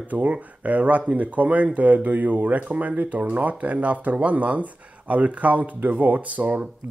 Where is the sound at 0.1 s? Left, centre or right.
Right.